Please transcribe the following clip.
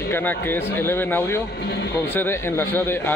Mexicana que es Eleven Audio, con sede en la ciudad de